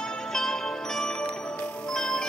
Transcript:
(no speech)